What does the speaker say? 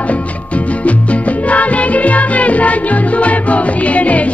La alegría del año nuevo viene.